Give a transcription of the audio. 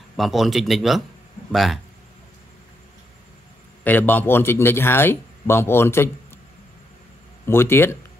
បងប្អូនចុច next មើលបាទពេលបងប្អូនចុច next ហើយបងប្អូនចុចមួយទៀត។